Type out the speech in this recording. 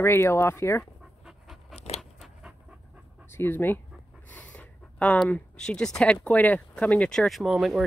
Radio off here. Excuse me. She just had quite a coming to church moment where